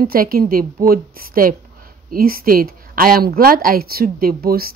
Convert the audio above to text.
Taking the bold step instead. I am glad I took the bold.